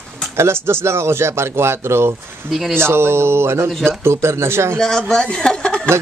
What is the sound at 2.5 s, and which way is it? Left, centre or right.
Speech, centre.